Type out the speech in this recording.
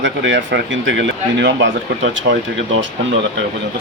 করে air fryer কিনতে গেলে মিনিমাম বাজেট করতে হয় 6 থেকে 10-15 হাজার টাকা পর্যন্ত।